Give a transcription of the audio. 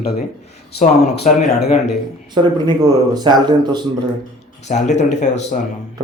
ఉంటుంది. సో ఆమెను ఒకసారి మీరు అడగండి. సరే, ఇప్పుడు నీకు శాలరీ ఎంత వస్తుంది బ్రదర్? శాలరీ 25 వస్తుంది అన్న.